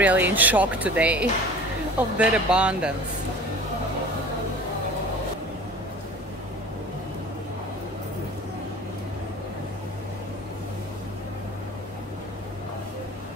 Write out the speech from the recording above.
Really in shock today of that abundance.